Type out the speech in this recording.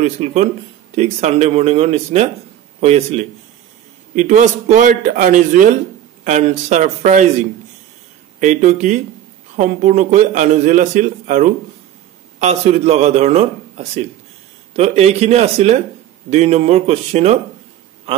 স্কুলখন ঠিক ছানডে মৰ্ণিঙৰ নিচিনা হৈ আছিলে। It was quite unusual and surprising. এইটো কি সম্পূৰ্ণকৈ আনইউজুৱেল আছিল আৰু আচৰিত লগা ধৰণৰ আছিল। তো এইখিনি আছিলে 2 নম্বৰ কুৱেশ্যনৰ।